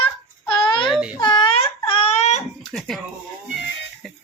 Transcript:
Ready.